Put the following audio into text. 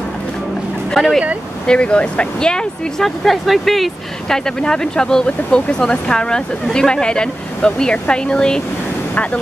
Oh no, wait. There we go, it's fine. Yes, we just had to press my face. Guys, I've been having trouble with the focus on this camera, so it's been doing my head in, but we are finally at the